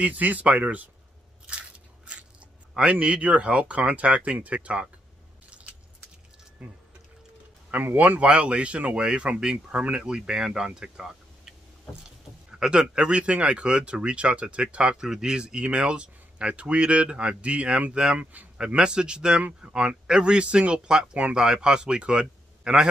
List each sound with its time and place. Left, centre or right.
0.0 s speech: right
2.7 s speech: right
6.6 s speech: right
7.7 s speech: right
8.2 s speech: right
18.8 s a man's voice: right